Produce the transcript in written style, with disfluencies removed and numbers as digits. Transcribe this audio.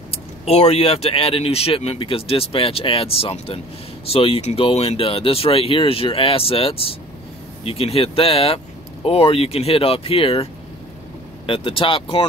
Or you have to add a new shipment because dispatch adds something. So you can go into this right here is your assets. You can hit that, or you can hit up here at the top corner.